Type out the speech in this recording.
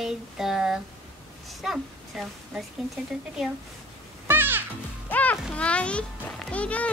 The snow. So let's get into the video. Yes, Mommy. You do.